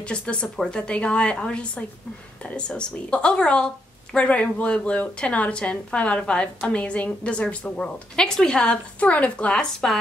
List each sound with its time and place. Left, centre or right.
0.0 s a woman's voice: centre